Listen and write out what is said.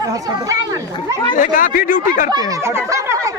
एक आप ही ड्यूटी करते हैं।